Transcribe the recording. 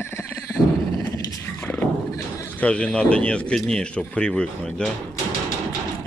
Скажи, надо несколько дней, чтобы привыкнуть, да?